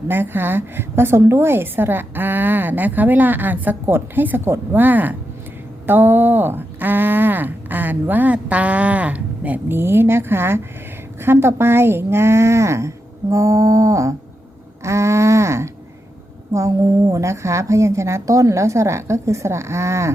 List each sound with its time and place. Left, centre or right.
0.1 s a woman's voice: right
9.7 s a woman's voice: right